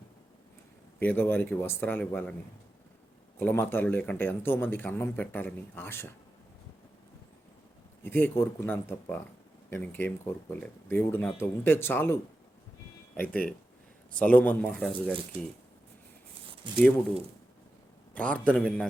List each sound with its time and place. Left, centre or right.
0.9 s a man's voice: centre
3.3 s a man's voice: centre
8.0 s a man's voice: centre
16.7 s speech: right
18.1 s speech: centre